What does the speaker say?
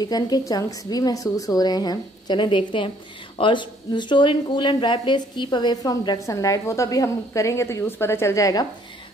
Chicken के chunks भी महसूस हो रहे हैं। चलें देखते हैं। और store in cool and dry place, keep away from direct sunlight. वो तो अभी हम करेंगे तो यूज़ पता चल जाएगा।